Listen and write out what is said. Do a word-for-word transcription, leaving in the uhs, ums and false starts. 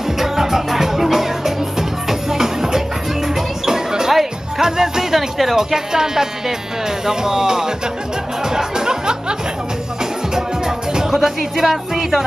はい、完全スイートに来てるお客さんたちです。どうも。今年一番スイートな。